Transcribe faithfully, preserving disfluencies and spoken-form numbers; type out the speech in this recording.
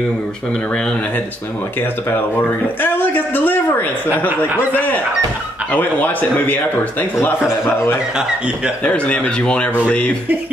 And we were swimming around, and I had to swim with my cast up out of the water, and you're like, oh, look, it's Deliverance! And I was like, what's that? I went and watched that movie afterwards. Thanks a lot for that, by the way. Yeah. There's an image you won't ever leave.